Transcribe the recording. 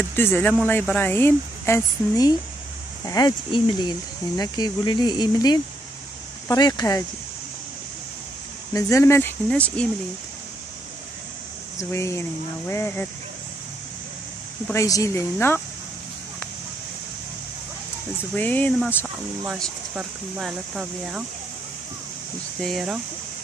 دوز على مولاي إبراهيم اسني عاد إمليل. هنا كيقولوا ليه إمليل، الطريق هادي مازال ما لحقناش إمليل. زوين هنا واعر، بغى يجي لهنا زوين ما شاء الله. شفت تبارك الله على الطبيعة كيف دايرة.